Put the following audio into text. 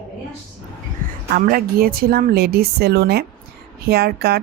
আমরা গিয়েছিলাম লেডিস সেলুনে হেয়ার কাট।